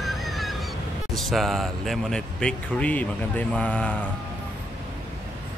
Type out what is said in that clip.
Sa Lemonade Bakery, maganda yung mga